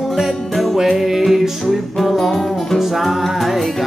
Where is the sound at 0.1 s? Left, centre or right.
Centre.